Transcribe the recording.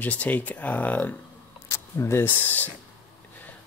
Just take this.